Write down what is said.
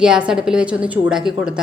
Gas അടുപ്പിൽ വെച്ചൊന്ന് ചൂടാക്കി കൊടുത്താൽ.